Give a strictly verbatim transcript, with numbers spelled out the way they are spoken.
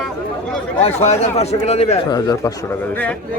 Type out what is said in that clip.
ছয় হাজার পাঁচশো কিলো নেবে। ছয় হাজার পাঁচশো টাকা দিচ্ছে।